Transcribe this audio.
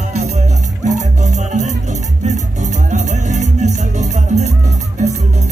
Para afuera, me meto para adentro, me meto para afuera y me salgo para adentro. Me subo.